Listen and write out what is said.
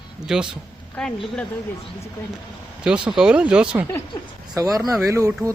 જોશું. કાંઈ નહીં, લુગડા ધોઈ દઈશ, બીજું કાંઈ નહીં. જોશું, કહું ને, જોશું. સવારના વહેલું ઉઠવું.